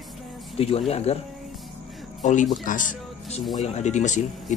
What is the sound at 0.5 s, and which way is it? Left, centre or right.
Speech, left.